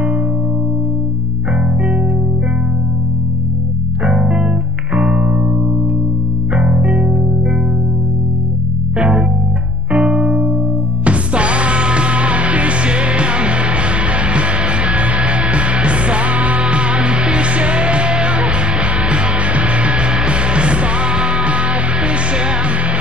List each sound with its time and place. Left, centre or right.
4.0 s music: right
8.9 s music: right